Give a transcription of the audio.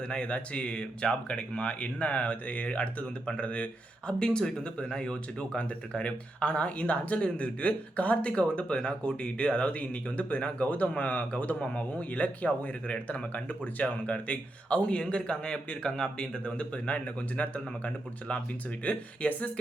ஏதாச்சும் ஜாப் கிடைக்குமா? என்ன அடுத்தது வந்து பண்றது? அப்படின்னு சொல்லிட்டு வந்து பார்த்தீங்கன்னா யோசிச்சுட்டு உட்கார்ந்துட்டு இருக்காரு. ஆனா இந்த அஞ்சலி இருந்துகிட்டு கார்த்திக்க வந்து பார்த்தீங்கன்னா கூட்டிக்கிட்டு, அதாவது இன்னைக்கு வந்து பார்த்தீங்கன்னா கௌதம் மாமாவும், இலக்கியாவும் இருக்கிற இடத்த நம்ம கண்டுபிடிச்சே ஆகணும் கார்த்திக். அவங்க எங்க இருக்காங்க? எப்படி இருக்காங்க? அப்படின்றத வந்து பார்த்தீங்கன்னா இன்னும் கொஞ்ச நேரத்துல நம்ம கண்டுபிடிச்சிடலாம் அப்படின்னு சொல்லிட்டு எஸ்எஸ்கே.